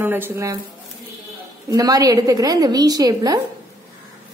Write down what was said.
வச்சுக்கலாம். இந்த மாதிரி எடுத்துக்கிறேன். இந்த வி ஷேப்ல.